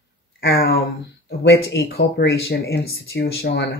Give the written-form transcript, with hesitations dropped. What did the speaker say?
with a corporation institution.